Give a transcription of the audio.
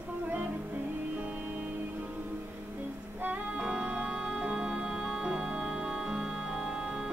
For everything this life.